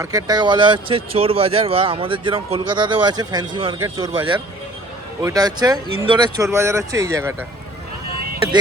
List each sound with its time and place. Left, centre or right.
0.0 s speech: centre